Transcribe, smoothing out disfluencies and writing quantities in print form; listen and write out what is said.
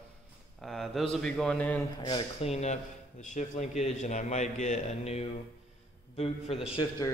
Those will be going in. I gotta clean up the shift linkage, and I might get a new boot for the shifter.